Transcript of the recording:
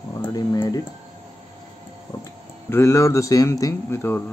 Already made it. Okay, drill out the same thing with our